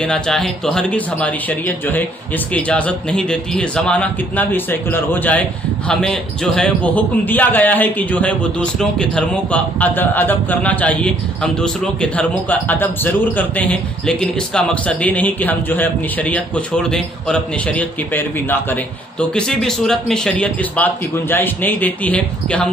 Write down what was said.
देना चाहें तो हरगिज़ हमारी शरीयत जो है इसकी इजाज़त नहीं देती है। ज़माना कितना भी सेकुलर हो जाए, हमें जो है वो हुक्म दिया गया है कि जो है वो दूसरों के धर्मों का अदब करना चाहिए। हम दूसरों के धर्मों का अदब ज़रूर करते हैं, लेकिन इसका मकसद ये नहीं कि हम जो है अपनी शरीयत को छोड़ दें और अपनी शरीयत की पैरवी ना करें। तो किसी भी सूरत में शरीयत इस बात की गुंजाइश नहीं देती है कि हम।